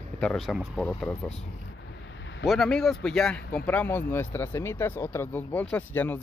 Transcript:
Ahorita regresamos por otras dos. Bueno amigos, pues ya compramos nuestras semitas, otras dos bolsas. Ya nos